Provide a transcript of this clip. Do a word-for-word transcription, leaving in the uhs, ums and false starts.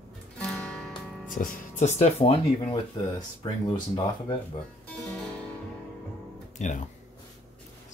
It's a, it's a stiff one, even with the spring loosened off of it, but you know.